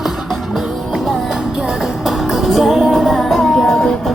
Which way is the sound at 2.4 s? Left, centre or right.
Centre.